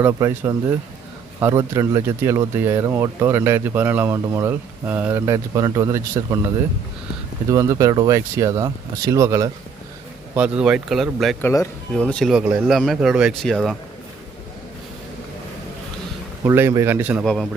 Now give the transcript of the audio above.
இதோட ப்ரைஸ் வந்து 62,75,000. ஓட்டோ 2017ஆம் ஆண்டு மாடல், 2018 வந்து ரெஜிஸ்டர் பண்ணது. இது வந்து பெரோடுவா எக்ஸியா தான், சில்வர் கலர். பார்த்தது white colour, Black colour, இது வந்து சில்வர் கலர். எல்லாமே பெரோடுவா எக்ஸியா தான். உள்ளேயும் போய் கண்டிஷனை பார்ப்போம்.